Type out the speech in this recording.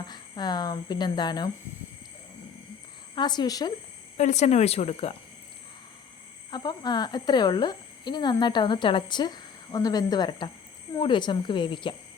പിന്നെന്താണ്, as usual വെളിച്ചെണ്ണ ഒഴിച്ച് കൊടുക്കുക. അപ്പം ഇത്രയേ ഉള്ളൂ. ഇനി നന്നായിട്ട് അതൊന്ന് തിളച്ച് ഒന്ന് വെന്ത് വരട്ടെ. മൂടി വെച്ച് നമുക്ക് വേവിക്കാം.